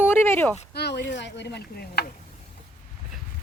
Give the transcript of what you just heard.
ഊറി വരുമോ? ആ, ഒരു മണിക്കൂർ കഴിയുമ്പോൾ വരും.